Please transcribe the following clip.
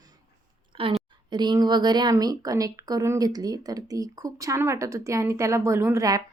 आणि रिंग वगैरे आम्ही कनेक्ट करून घेतली, तर ती खूप छान वाटत होती आणि त्याला बलून रॅप.